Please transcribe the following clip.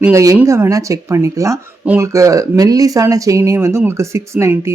நீங்கள் எங்கே வேணால் செக் பண்ணிக்கலாம். உங்களுக்கு மெல்லிசான செயினே வந்து உங்களுக்கு 690.